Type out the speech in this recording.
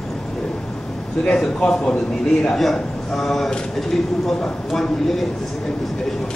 So that's the cause for the delay lah. Yeah, actually two cause lah. One delay, the second is additional.